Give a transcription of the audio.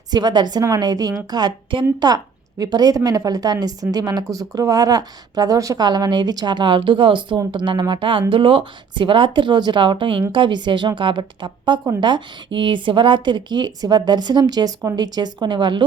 శివ దర్శనం అనేది ఇంకా అత్యంత విపరీతమైన ఫలితాన్ని ఇస్తుంది. మనకు శుక్రవార ప్రదోషకాలం అనేది చాలా అరుదుగా వస్తూ ఉంటుందన్నమాట. అందులో శివరాత్రి రోజు రావటం ఇంకా విశేషం. కాబట్టి తప్పకుండా ఈ శివరాత్రికి శివ దర్శనం చేసుకోండి. చేసుకునే వాళ్ళు.